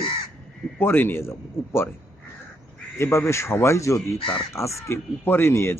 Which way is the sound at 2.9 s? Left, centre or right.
Left.